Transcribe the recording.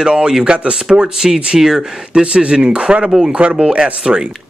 It all. You've got the sports seats here. This is an incredible, incredible S3.